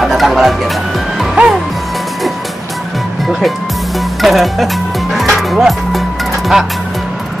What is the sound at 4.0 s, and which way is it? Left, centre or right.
Music, centre.